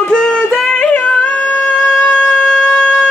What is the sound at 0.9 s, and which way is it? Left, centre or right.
Music, left.